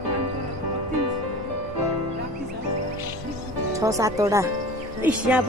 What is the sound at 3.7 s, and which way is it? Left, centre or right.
Speech, centre.